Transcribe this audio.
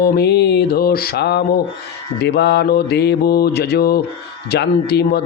মেধ সাম দেবানো দেব যজ জান্তি।